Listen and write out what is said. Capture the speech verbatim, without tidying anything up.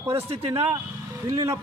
ಪರಿಸ್ಥಿತಿನ ಇಲ್ಲಿನ.